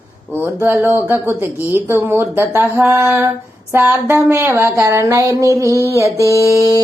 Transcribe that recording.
ఊర్ధ్వలోక కుతుకీతు మూర్ధతః సార్ధమేవ కరణైర్నిరీయతే.